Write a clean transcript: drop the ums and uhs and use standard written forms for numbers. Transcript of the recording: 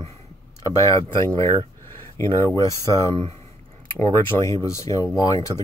a bad thing there, you know, with, well, originally he was, you know, lying to the